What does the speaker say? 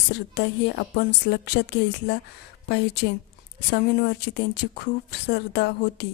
श्रद्धा हे आपण लक्षात घ्यायला पाहिजे. स्वामींवरची त्यांची खूप श्रद्धा होती.